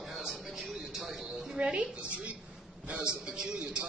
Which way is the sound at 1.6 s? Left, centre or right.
Right.